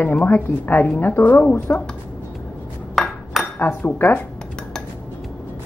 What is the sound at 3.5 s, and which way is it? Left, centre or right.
Speech, left.